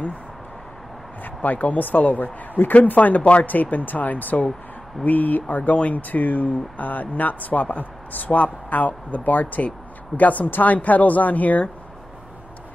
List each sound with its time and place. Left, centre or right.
1.2 s speech: left
3.7 s speech: left
5.8 s speech: left